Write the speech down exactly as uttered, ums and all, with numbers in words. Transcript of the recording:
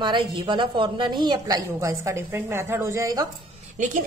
हमारा ये वाला फॉर्मूला नहीं अप्लाई होगा, इसका डिफरेंट मेथड हो जाएगा। लेकिन।